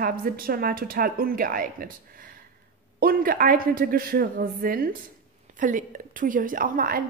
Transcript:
Haben, sind schon mal total ungeeignet. Ungeeignete Geschirre sind, tue ich euch auch mal.